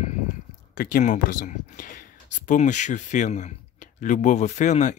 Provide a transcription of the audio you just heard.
Каким образом? С помощью фена. Любого фена.